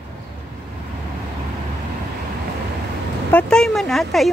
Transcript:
Patay man ata yung